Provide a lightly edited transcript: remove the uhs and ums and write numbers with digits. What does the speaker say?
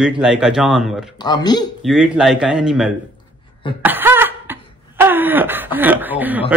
Eat like a janwar. Me? You eat like an animal. Oh.